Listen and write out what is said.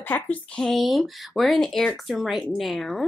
The package came. We're in Eric's room right now.